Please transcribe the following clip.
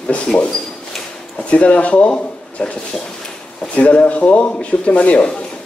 ושמאל. הצידה לאחור, צ'ה צ'ה צ'ה. הצידה לאחור, ושוב תימניות.